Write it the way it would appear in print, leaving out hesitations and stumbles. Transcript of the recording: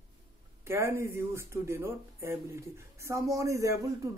Can is used to denote ability. Someone is able to